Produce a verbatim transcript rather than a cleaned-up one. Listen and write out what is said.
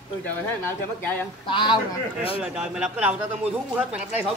Ôi trời, mày thấy thằng nào chơi mất dạy vậy? Tao nè. Trời ơi là trời, mày lập cái đầu tao, tao mua thuốc hết, mày lập đây khỏi.